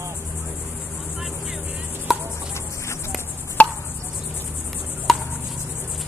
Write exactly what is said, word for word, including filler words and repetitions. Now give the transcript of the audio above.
One five two.